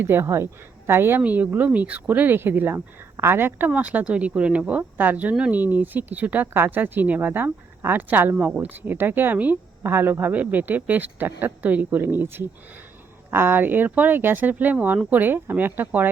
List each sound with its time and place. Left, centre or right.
0.0 s a woman's voice: right
3.7 s speech: centre